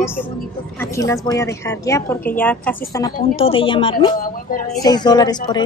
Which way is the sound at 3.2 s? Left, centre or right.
Left.